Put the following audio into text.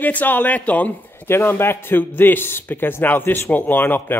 Gets all that done, then I'm back to this, because now this won't line up now.